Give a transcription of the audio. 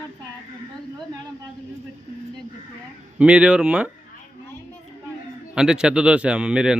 మీరెవరమ్మా? అంటే చెత్త దోశ అమ్మ మీరేనా?